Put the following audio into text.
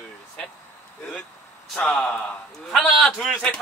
둘, 셋. 으차. 하나, 둘, 셋.